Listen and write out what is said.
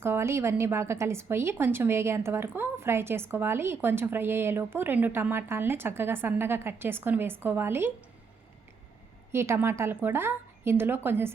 ఇవన్నీ బాగా కలిసిపోయి కొంచెం వేగేంత వరకు ఫ్రై చేసుకోవాలి. కొంచెం ఫ్రై అయ్యేలోపు 2 టమాటాలని చక్కగా సన్నగా కట్ చేసుకొని వేసుకోవాలి. ఈ టమాటాలు కూడా ఇందులో కొంచెం.